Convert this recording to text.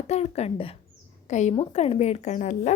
ಮಾತಾಡ್ಕೊಂಡು ಕೈ ಮುಕ್ಕೊಂಡು ಬೇಡ್ಕಂಡೆಲ್ಲ.